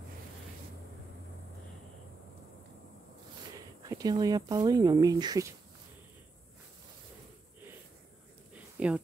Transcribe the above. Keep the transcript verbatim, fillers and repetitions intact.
Хотела я полынь уменьшить. Я вот